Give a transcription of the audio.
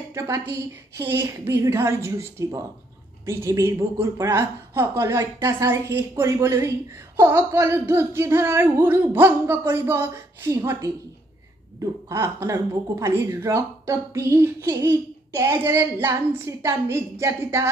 পাতি শেষ বিৰোধৰ যুঁজ দিব। পৃথিৱীৰ বুকুৰ পৰা সকলো অত্যাচাৰ শেষ কৰিবলৈ সকলো দুৰ্যোধনৰ উৰু ভংগ কৰিব সিহঁতেই। দুঃশাসনৰ বুকু ফালি ৰক্ত পি সেই তেজেৰে লাঞ্ছিতা নিৰ্যাতিতা।